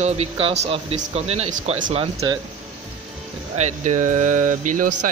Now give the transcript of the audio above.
So because of this container is quite slanted, at the below side.